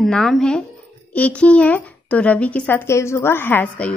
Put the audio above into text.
नाम है, एक ही है, तो रवि के साथ क्या यूज होगा? हैज का यूज।